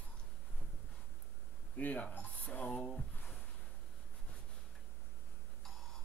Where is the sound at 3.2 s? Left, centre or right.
Left.